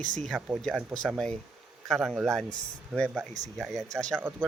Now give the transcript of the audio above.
Ecija po, diyan po sa may Carranglan, Nueva Ecija. Ayan, sa shoutout ko.